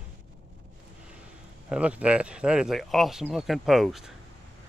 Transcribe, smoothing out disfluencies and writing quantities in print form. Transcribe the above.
Now look at that. That is an awesome looking post.